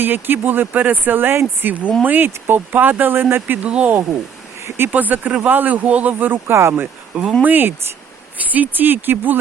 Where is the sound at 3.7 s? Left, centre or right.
Right.